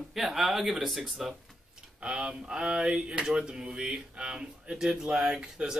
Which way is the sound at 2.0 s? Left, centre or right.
Right.